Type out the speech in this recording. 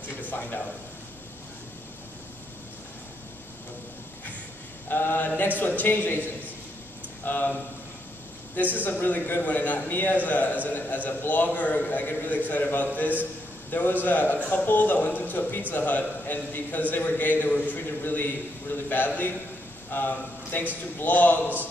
To find out. Next one, change agents. This is a really good one, and me as a blogger, I get really excited about this. There was a couple that went into a Pizza Hut, and because they were gay, they were treated really, really badly. Thanks to blogs,